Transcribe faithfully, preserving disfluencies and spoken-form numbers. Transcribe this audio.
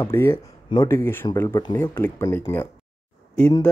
அப்படியே notification bell பட்டனையும் click பண்ணிக்கோங்க. இந்த.